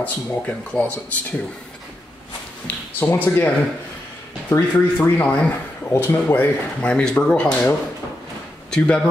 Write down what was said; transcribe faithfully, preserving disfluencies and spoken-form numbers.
Some walk-in closets too. So once again, three three three nine Ultimate Way, Miamisburg, Ohio, two bedroom.